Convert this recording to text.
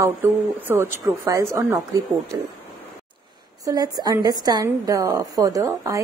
How to search profiles on Naukri portal. So let's understand further. I